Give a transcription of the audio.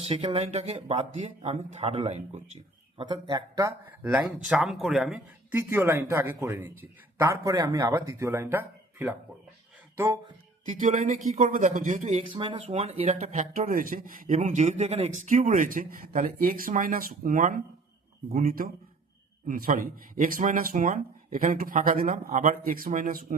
Second লাইনটাকে বাদ দিয়ে আমি থার্ড লাইন করছি, অর্থাৎ একটা লাইন জাম্প করে আমি তৃতীয় লাইনটা আগে করে নিচ্ছি, তারপরে আমি আবার দ্বিতীয় লাইনটা ফিল আপ করবো। তো তৃতীয় লাইনে কি করবো দেখো, যেহেতু x minus one এর একটা ফ্যাক্টর রয়েছে এবং যেহেতু এখানে এক্স কিউব রয়েছে, তাহলে x minus one গুণিত, sorry, x minus one, এখানে একটু ফাঁকা দিলাম, আবার এক্স মাইনাস।